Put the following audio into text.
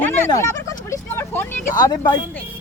না, তুই আবার কথা বলিস, তুই আমার ফোন নিয়ে গেছিস। আরে ভাই। ফোন দে।